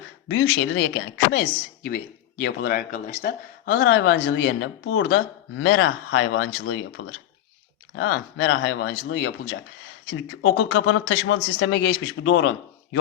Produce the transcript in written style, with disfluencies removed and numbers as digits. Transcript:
Büyük şehirlere yakın, yani kümes gibi yapılır arkadaşlar. Ahır hayvancılığı yerine burada mera hayvancılığı yapılır. Tamam, mera hayvancılığı yapılacak. Şimdi okul kapanıp taşımalı sisteme geçmiş. Bu doğru.